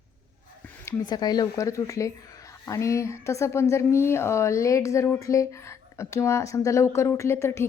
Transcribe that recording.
मी सकाळी लवकरच उठले आणि तसं पण जर मी let जर उठले किंवा समजा लवकर उठले तर ठीक.